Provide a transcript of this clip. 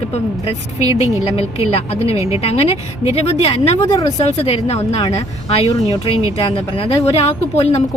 ഇപ്പം breast feeding ഇല്ല, മിൽക്കില്ല, അതിന് വേണ്ടിയിട്ട് അങ്ങനെ നിരവധി അനവധി റിസൾട്ട്സ് തരുന്ന ഒന്നാണ് ആയുർ ന്യൂട്രിൻ വിറ്റ എന്ന് പറയുന്നത്. അത് ഒരാൾക്ക് പോലും നമുക്ക്